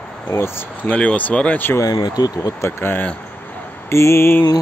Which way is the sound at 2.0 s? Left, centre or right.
Left.